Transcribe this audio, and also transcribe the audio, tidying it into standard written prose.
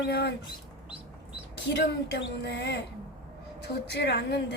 그러면 기름 때문에 젖지를 않는데.